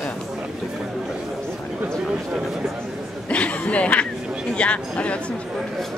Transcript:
Ja. Nee. Ja. Aber der war ziemlich gut.